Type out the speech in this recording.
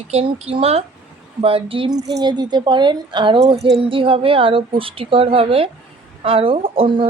Chicken কিমা বা ডিম ভেঙে দিতে পারেন, আরও হেলদি হবে, আরও পুষ্টিকর হবে, আরও অন্য।